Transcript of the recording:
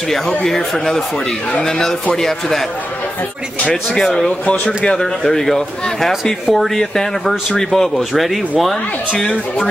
I hope you're here for another 40 and another 40 after that. Heads together, a little closer together. There you go. Happy 40th anniversary, Bobo's. Ready? 1, 2, 3.